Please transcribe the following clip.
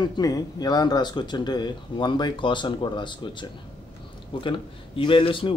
ని ఎలా అని రాసుకోవచ్చు అంటే 1 బై కాస్ అని కూడా రాసుకోవచ్చు అండి. ఓకేనా? ఈ వాల్యూస్ని.